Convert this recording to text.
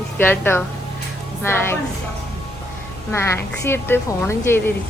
കേട്ടോ, മാക്സി ഇട്ട് ഫോണും ചെയ്തിരിക്കും.